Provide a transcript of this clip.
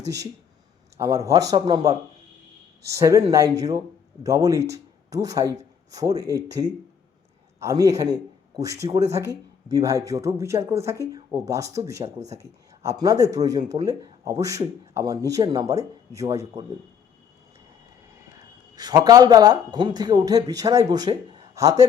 জ্যোতিষী। আমার WhatsApp number 7908825483। আমি এখানে কুষ্টি করে থাকি, বিবাহের জটক বিচার করে থাকি ও বাস্তব বিচার করে থাকি। আপনাদের প্রয়োজন পড়লে অবশ্যই আমার নিচের নাম্বারে যোগাযোগ করবেন। সকালবেলা ঘুম থেকে উঠে বিছানায় বসে হাতের